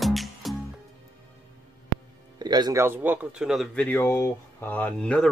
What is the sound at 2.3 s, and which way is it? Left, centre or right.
Speech, centre.